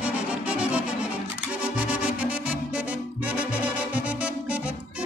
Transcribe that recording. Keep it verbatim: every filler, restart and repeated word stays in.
(no speech)